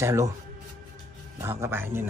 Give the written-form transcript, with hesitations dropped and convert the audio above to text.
Xem luôn. Đó các bạn nhìn.